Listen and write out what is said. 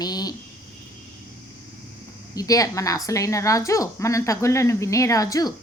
ఇదే మన అసలైన రాజు, మన తగుళ్ళను వినే రాజు.